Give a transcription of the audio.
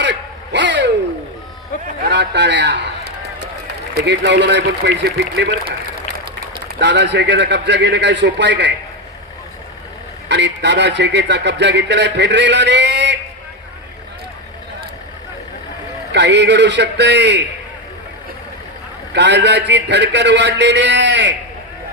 हो! करा टाळ्या. तिकीट लावलं नाही पण पैसे फिटले बरं का. दादा शेळकेचा कब्जा घेणं काय सोपं आहे काय? आणि दादा शेळकेचा कब्जा घेतलेला आहे फेडरेलाने. काही घडू शकतंय. काळजाची धडकन वाढलेली आहे.